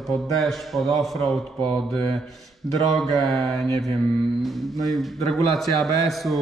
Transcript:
Pod deszcz, pod offroad, pod drogę, nie wiem, no i regulacja ABS-u.